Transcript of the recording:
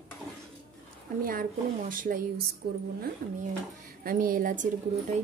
আমি আর কোনো মশলা ইউজ করব না, আমি এলাচের গুঁড়োটাই।